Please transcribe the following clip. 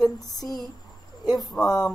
Can see if